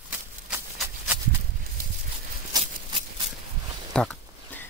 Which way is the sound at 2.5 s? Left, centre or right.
Centre.